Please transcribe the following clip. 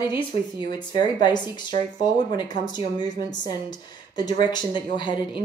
It is with you. It's very basic, straightforward when it comes to your movements and the direction that you're headed in.